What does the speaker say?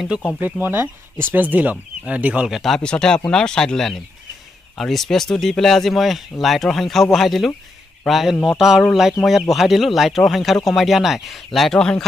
লাইনটো কমপ্লিট মানে স্পেচ দি ল'ম দীঘলকৈ, তাৰপিছতহে আপোনাৰ ছাইডলৈ আনিম। আৰু স্পেচটো দি পেলাই আজি মই লাইটৰ সংখ্যাও বঢ়াই দিলোঁ, প্ৰায় 9টা আৰু লাইট মই ইয়াত বঢ়াই দিলোঁ। লাইটৰ সংখ্যাটো কমাই দিয়া নাই, লাইটৰ সংখ্যা।